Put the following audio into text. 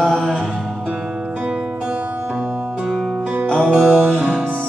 I was.